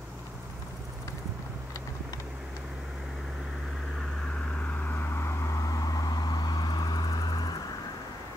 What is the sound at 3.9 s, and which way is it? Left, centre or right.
Vehicle, centre.